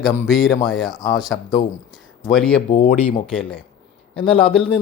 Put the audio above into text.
ഗംഭീരമായ ആ ശബ്ദവും വലിയ ബോഡിയുമൊക്കെയല്ലേ. എന്നാൽ അതിൽ നിന്ന്